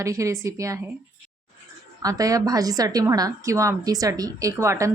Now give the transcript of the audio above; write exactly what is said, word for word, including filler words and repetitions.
ही recipe आहे. आता या भाजीसाठी म्हणा किंवा आमटीसाठी एक वाटण.